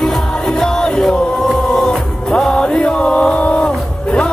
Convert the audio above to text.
라리오.